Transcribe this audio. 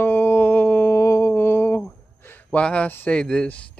Why say this?